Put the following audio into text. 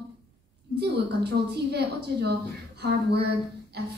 Nzi u control thi ve, o che jo hard work, effort.